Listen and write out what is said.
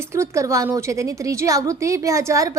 વિસ્તૃત કરવાનો છે. તેની ત્રીજી આવૃત્તિ 2000.